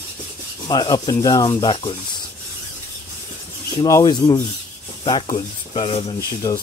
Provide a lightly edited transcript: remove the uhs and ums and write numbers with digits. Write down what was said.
My up and down backwards. She always moves backwards better than she does